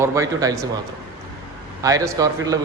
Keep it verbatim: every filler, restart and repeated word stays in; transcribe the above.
Four by two tiles മാത്രം. ആയിരം square ഫീറ്റിലെ.